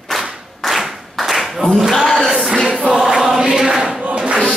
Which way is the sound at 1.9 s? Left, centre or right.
Centre.